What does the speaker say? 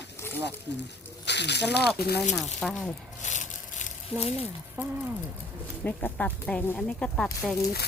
กระรอกกินน้อยหนาฝ้าย น้อยหนาฝ้าย นี่ก็ตัดแต่ง อันนี้ก็ตัดแต่งมี